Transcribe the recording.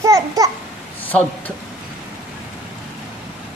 Sod.